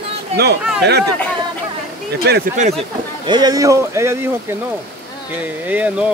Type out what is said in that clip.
No, espérate. Espérese, espérese. Ella dijo que no, que ella no.